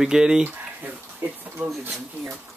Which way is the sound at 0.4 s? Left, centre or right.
Right.